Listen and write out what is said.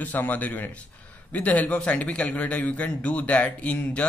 Some other units. With the help of scientific calculator, you can do that in just